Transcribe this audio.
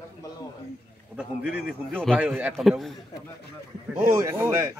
Oda hundi rini, hundi hoda hai oi, etton de bu. Oi, etton de.